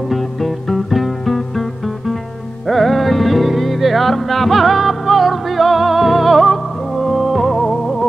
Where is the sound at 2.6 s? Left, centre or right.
Centre.